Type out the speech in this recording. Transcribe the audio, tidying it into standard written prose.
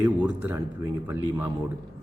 ஒருத்தர் அனுப்பி வைங்க பள்ளி மாமோடு.